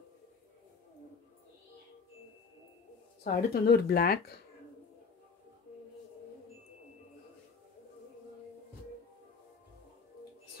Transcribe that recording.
So அடுத்து வந்து ஒரு பிளாக்.